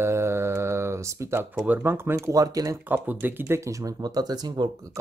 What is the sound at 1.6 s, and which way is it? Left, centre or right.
Speech, right.